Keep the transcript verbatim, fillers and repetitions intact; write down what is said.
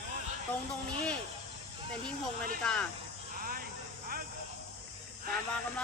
ตรงตรงนี้เป็นที่หกนาฬิกา การวางกำลัง